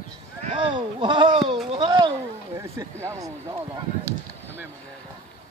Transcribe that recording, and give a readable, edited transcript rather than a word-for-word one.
Whoa, whoa, whoa! That one was all off. Come here, my man.